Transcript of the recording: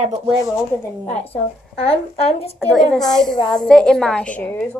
But we're older than you. Right, so I'm just gonna hide around fit in my shoes.